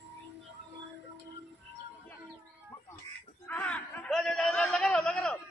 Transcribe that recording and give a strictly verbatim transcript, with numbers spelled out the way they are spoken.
लगा रहो, लगा रहो।